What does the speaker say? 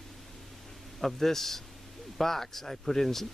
Of this box, I put in